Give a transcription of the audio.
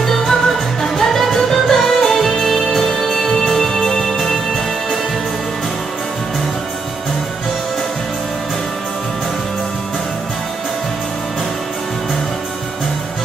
と羽ばたくために。